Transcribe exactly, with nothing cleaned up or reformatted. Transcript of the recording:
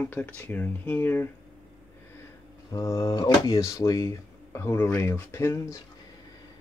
Contacts here and here. Uh, obviously, a whole array of pins.